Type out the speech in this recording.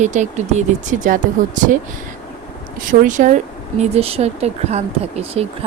এটা একটু দিয়ে দিচ্ছি, যাতে হচ্ছে সরিষার নিজস্ব একটা ঘ্রাণ থাকে, সেই।